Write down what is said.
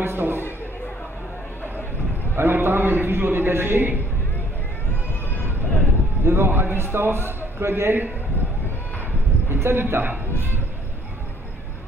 Distance. Valentin est toujours détaché. Devant à distance, Claudel et Tabitha.